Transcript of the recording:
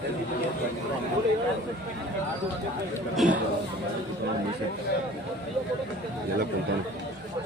ಎಲ್ಲ ಕುಂತಾನ.